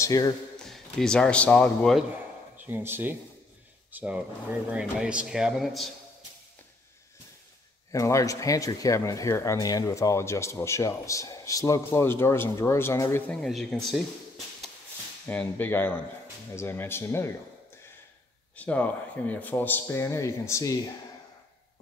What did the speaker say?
Here. These are solid wood, as you can see. So very, very nice cabinets. And a large pantry cabinet here on the end with all adjustable shelves. Slow closed doors and drawers on everything, as you can see. And big island, as I mentioned a minute ago. So, give me a full span here. You can see